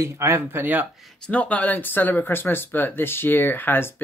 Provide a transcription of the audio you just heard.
I haven't put any up. It's not that I don't celebrate Christmas, but this year has